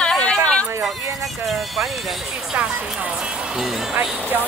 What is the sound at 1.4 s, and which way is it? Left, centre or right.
Speech, centre.